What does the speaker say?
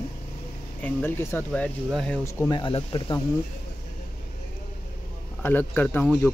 Angle के साथ wire जुड़ा है उसको मैं अलग करता हूँ जो।